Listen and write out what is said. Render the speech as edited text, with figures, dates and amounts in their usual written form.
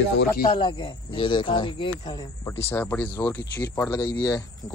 जोर की ये देख लें भट्टी साहब बड़ी जोर की चीर पाड़ लगाई हुई है।